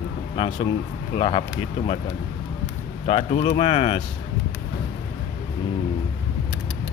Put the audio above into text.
Langsung lahap gitu makan. Doa dulu, Mas.